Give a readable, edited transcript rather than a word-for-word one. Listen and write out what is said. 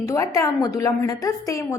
इंदू आता मधूला म्हणत असते.